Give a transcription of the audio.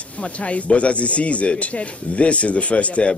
But as he sees it, this is the first step.